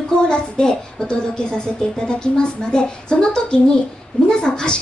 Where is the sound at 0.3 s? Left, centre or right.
Left.